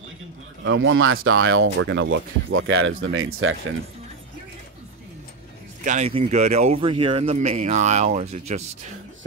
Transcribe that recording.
One last aisle we're going to look at is the main section. Got anything good over here in the main aisle, or is it just